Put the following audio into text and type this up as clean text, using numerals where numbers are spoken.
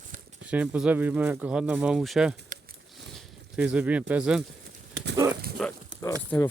Chciałem pozdrowić moją kochaną mamusię, której zrobiłem prezent. Z tego.